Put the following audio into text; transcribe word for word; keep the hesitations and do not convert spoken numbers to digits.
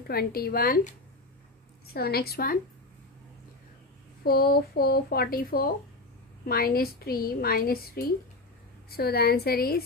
twenty-one. So next one, four four forty-four minus three minus three. So the answer is.